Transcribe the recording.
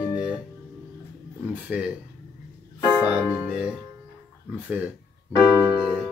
Minè, m fè fa minè, m fè mi minè.